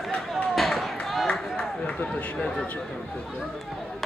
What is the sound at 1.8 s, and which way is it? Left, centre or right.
Run, left.